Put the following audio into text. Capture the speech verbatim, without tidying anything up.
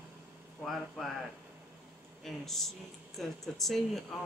Qualified, and she could continue on.